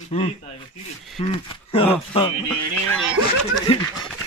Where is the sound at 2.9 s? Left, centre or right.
Centre.